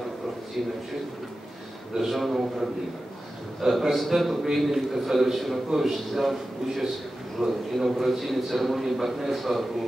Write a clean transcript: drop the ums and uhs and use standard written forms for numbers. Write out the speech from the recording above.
Професійної чистки державного управління. Президент України Віктор Федорович Янукович взяв участь в інаугураційній церемонії партнерства у